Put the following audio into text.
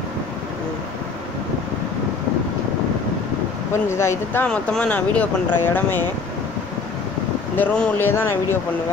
புரிஞ்சுதா? இது தான் மொத்தமாக நான் வீடியோ பண்ணுற இடமே. இந்த ரூம் உள்ளே தான் நான் வீடியோ பண்ணுவேன்.